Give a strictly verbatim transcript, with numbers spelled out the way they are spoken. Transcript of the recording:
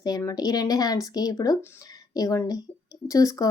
అనమాట. ఈ రెండు హ్యాండ్స్కి ఇప్పుడు ఇగోండి చూసుకో.